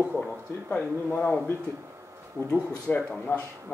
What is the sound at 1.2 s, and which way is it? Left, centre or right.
Speech, centre.